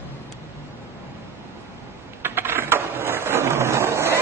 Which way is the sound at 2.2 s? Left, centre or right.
Right.